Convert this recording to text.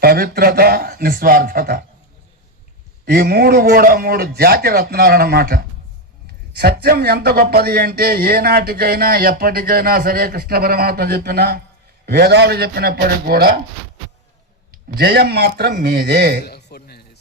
పవిత్రత, నిస్వార్థత, ఈ మూడు కూడా మూడు జాతి రత్నాలన్నమాట. సత్యం ఎంత గొప్పది అంటే ఏనాటికైనా ఎప్పటికైనా సరే కృష్ణ పరమాత్మ చెప్పినా వేదాలు చెప్పినప్పటికి కూడా జయం మాత్రం మీదే.